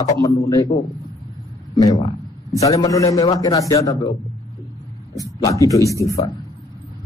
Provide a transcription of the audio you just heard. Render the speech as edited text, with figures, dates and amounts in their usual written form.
Kok menune iku mewah. Misalnya menune mewah kira sehat tapi opo? Lagi do istighfar.